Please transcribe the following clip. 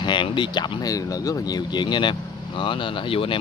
Hàng đi chậm hay là rất là nhiều chuyện nha anh em. Đó, nên là ví dụ anh em.